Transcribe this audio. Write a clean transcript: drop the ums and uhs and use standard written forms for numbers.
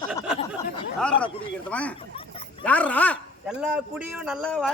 யாரா குடிக்கிறவன்? யாரா? எல்லா குடியும் நல்லா.